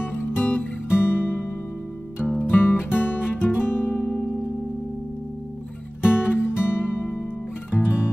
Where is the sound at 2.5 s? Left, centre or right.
Left.